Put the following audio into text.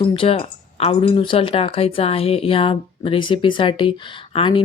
तुमच्या आवडीनुसार टाकायचा आहे ह्या रेसिपीसाठी. आणि.